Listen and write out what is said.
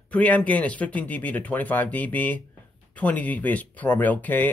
Preamp gain is 15 dB to 25 dB. 20 dB is probably okay.